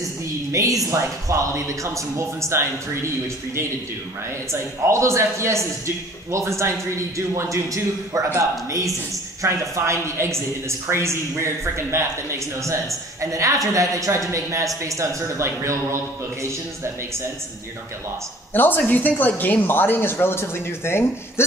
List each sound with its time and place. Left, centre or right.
0.5 s speech: right
4.5 s speech: right
18.5 s speech: left